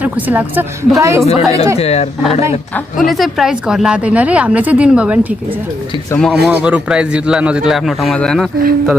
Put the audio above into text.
खुसी लाग्छ। प्राइज उसले चाहिँ प्राइज घर लाँदैन रे, हामीले चाहिँ दिनुभयो भने ठिकै छ। ठिक छ, म बरु प्राइज जित्ला नजित्ला आफ्नो ठाउँमा जाएन, तर।